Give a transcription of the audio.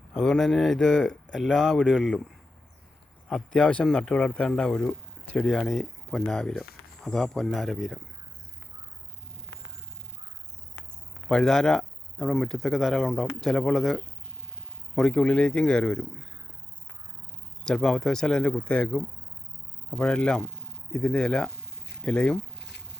അതുകൊണ്ട് തന്നെ ഇത് എല്ലാ വീടുകളിലും അത്യാവശ്യം നട്ടു വളർത്തേണ്ട ഒരു ചെടിയാണ് ഈ പൊന്നാവീരം അഥവാ പൊന്നാരവീരം. പഴുതാര നമ്മുടെ മുറ്റത്തൊക്കെ ധാരാളം ഉണ്ടാവും. ചിലപ്പോൾ അത് മുറിക്കുള്ളിലേക്കും കയറി വരും. ചിലപ്പോൾ അബദ്ധവശാൽ അതിന്റെ കുത്തേക്കും. അപ്പോഴെല്ലാം ഇതിന്റെ ഇലയും.